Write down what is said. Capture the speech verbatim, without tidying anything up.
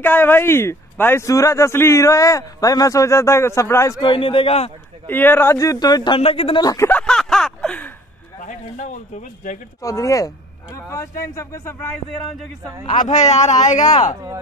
क्या है भाई? भाई सूरज असली हीरो है भाई। मैं सोचा था सरप्राइज कोई नहीं देगा। ये राजू तुम्हें ठंडा कितना लग रहा? भाई ठंडा बोलते हो जैकेट चौधरी है। मैं फर्स्ट टाइम सबको सरप्राइज दे रहा हूँ जो कि सब। अब है यार आएगा।